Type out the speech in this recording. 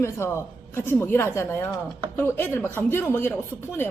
면서 같이 먹이라 하잖아요. 그리고 애들 막 강제로 먹이라고 스푼에.